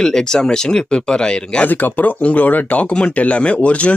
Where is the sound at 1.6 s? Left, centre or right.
Left.